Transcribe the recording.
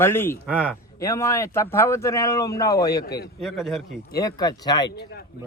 ભલી. એમાં એ તફાવત રેલો ના હોય એક. એક જ હરખી. એક જ સાઈડ.